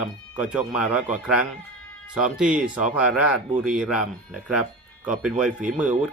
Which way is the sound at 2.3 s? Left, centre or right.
Centre.